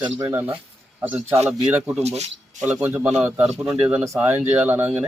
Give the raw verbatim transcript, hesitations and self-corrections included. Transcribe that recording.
చనిపోయిన అన్న. అతను చాలా బీద కుటుంబం. వాళ్ళ కొంచెం మన తరపు నుండి ఏదైనా సహాయం చేయాలనగానే.